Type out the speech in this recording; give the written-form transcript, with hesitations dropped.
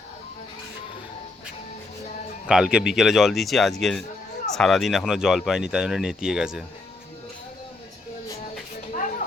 কালকে বিকেলে জল দিয়েছি, আজকে সারাদিন এখনও জল পাইনি, তাই জন্য নেতিয়ে গেছে।